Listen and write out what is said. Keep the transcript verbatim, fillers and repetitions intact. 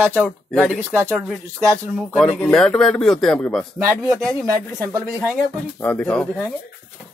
Scratch out, गाड़ी की scratch out, scratch remove करने के लिए। मैट वैट भी होते हैं आपके पास? मैट भी होते हैं जी, मैट के सैंपल भी दिखाएंगे आपको जी। हाँ दिखाओ, दिखाएंगे।